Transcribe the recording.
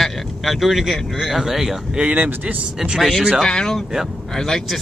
I'll do it again. Yeah, there you go. Here, your name is, just introduce yourself. My name is Donald. Yep. I'd like to